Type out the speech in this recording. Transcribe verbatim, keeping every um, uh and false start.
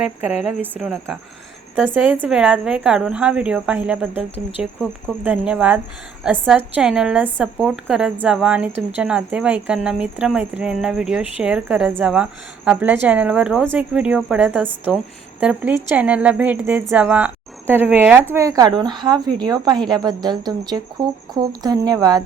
करायला विसरू नका. तसेच वेळात वेळ काढून हा व्हिडिओ पाहिल्याबद्दल तुमचे खूप खूप धन्यवाद. असाच चॅनलला सपोर्ट करत जावा आणि तुमच्या नातेवाईकांना, मित्रमैत्रिणींना व्हिडिओ शेअर करत जावा. आपल्या चॅनलवर रोज एक व्हिडिओ पडत असतो, तर प्लीज चॅनलला भेट देत जावा. तर वेळात वेळ काढून हा व्हिडिओ पाहिल्याबद्दल तुमचे खूप खूप धन्यवाद.